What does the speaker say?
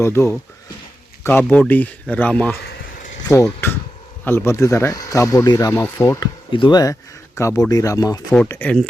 ಅದು ಕಾಬೋ D Rama fort. ಅಲ್ಲಿ ಬರ್ತಿದ್ದಾರೆ ಕಾಬೋ ಡಿ ರಾಮ ಫೋರ್ಟ್. ಇದುವೇ ಕಾಬೋ ಡಿ ರಾಮ ಫೋರ್ಟ್.